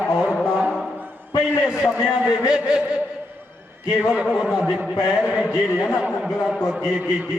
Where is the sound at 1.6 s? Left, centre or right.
Centre.